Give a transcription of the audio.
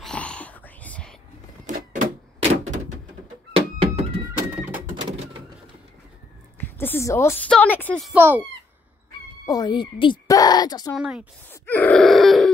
This is all Sonic's fault. Oh, these birds are so annoying.